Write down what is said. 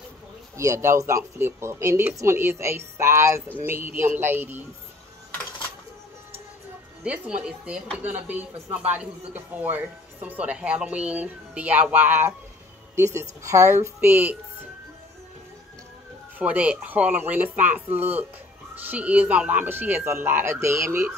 Yeah, those don't flip up. And this one is a size medium, ladies. This one is definitely going to be for somebody who's looking for some sort of Halloween DIY. This is perfect for that Harlem Renaissance look. She is online, but she has a lot of damage.